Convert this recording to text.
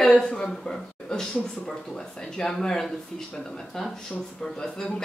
Edhe shumë e bukur. Është shumë suportuese, gjëja më e rëndësishme domethënë, shumë suportuese. Dhe kur.